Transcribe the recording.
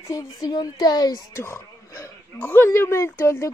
Gigantesco.